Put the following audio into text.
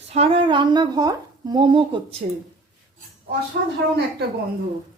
সারা রান্নাঘর মোমো করছে, অসাধারণ একটা গন্ধ।